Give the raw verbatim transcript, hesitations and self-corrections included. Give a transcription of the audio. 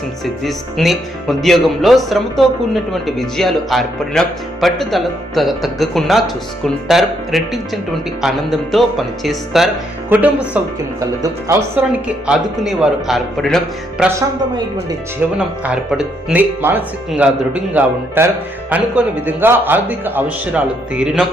సిద్ధిస్తుంది. ఉద్యోగంలో శ్రమతో కూడినటువంటి విజయాలు ఏర్పడిన పట్టుదల తగ్గకుండా చూసుకుంటారు. రెట్టించినటువంటి ఆనందంతో పనిచేస్తారు. కుటుంబ సౌఖ్యం కలదు. అవసరానికి ఆదుకునేవారు ఏర్పడడం, ప్రశాంతమైనటువంటి జీవనం ఏర్పడుతుంది. మానసికంగా దృఢంగా ఉంటారు. అనుకోని విధంగా ఆర్థిక అవసరాలు తీరిన.